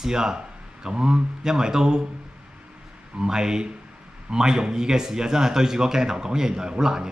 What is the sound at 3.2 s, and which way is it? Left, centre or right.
A man's voice, centre.